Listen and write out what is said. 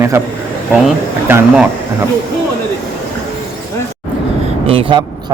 นะครับ ของอาจารย์มอดนะครับ นี่ครับ